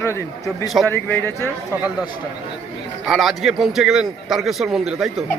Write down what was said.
দিন 24 তারিখ বেরিয়েছে সকাল 10টা। আর আজকে পৌঁছে গেলেন তারকেশ্বর মন্দিরে, তাই তো?